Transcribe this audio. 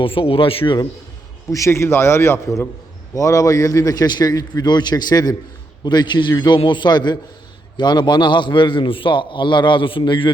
Olsa uğraşıyorum. Bu şekilde ayar yapıyorum. Bu araba geldiğinde keşke ilk videoyu çekseydim. Bu da ikinci videom olsaydı. Yani bana hak verdin usta. Allah razı olsun, ne güzel.